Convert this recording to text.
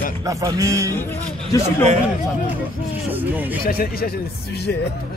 La famille. Je suis Il cherche le sujet.